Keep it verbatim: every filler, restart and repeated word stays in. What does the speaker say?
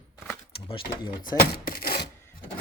Бачите, і оце.